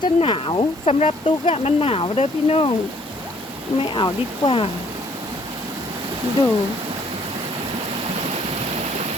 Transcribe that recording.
จะหนาวสำหรับตุ๊กอะมันหนาวเด้อพี่น้อง ไม่เอาดีกว่า ดู